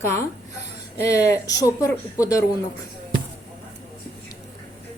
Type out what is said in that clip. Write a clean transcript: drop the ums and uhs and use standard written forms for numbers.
Шопер у подарунок.